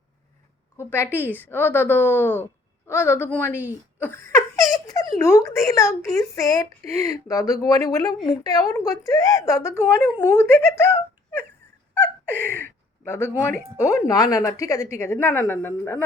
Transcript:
খুব প্যাটিস। ও দাদু, ও দাদু কুমারী, লুক দিল কি সেট। দাদু কুমারী বলে মুখটা কেমন করছে। দাদু কুমারী মুখ দেখেছ? দাদু কুমারী, ও না না না, ঠিক আছে ঠিক আছে, না না না না না না।